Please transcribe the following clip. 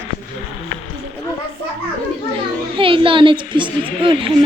Hey lanet pislik, öl hemen.